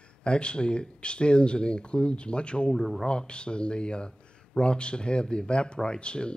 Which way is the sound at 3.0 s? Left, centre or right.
Left.